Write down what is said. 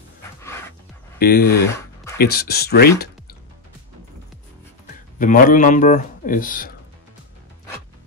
It's straight. The model number is